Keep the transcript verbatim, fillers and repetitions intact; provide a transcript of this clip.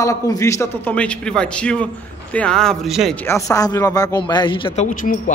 Sala com vista totalmente privativa. Tem a árvore, gente. Essa árvore ela vai acompanhar a gente até o último quarto.